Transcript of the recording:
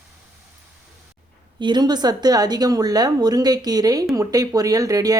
இரும்பு சத்து அதிகம் உள்ள முருங்கைக்கீரை முட்டை பொரியல் ரெடி.